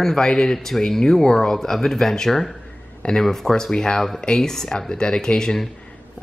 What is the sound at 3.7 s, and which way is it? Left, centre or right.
Speech, left.